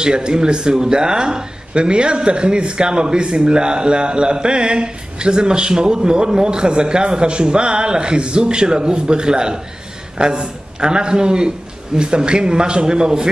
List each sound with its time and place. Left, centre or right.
0.0 s speech: right